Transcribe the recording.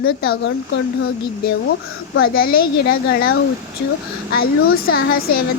ತಗೊಂಡ್ಕೊಂಡು ಹೋಗಿದ್ದೆವು. ಮೊದಲೇ ಗಿಡಗಳ ಹುಚ್ಚು, ಅಲ್ಲೂ ಸಹ ಸೇವಂತಿಗೆ.